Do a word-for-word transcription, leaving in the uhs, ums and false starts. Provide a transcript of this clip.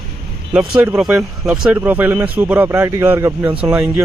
Left side profile left side ப்ரொஃபைலுமே சூப்பராக ப்ராக்டிக்கலாக இருக்குது அப்படின்னு வந்து சொல்லலாம். இங்கேயும்.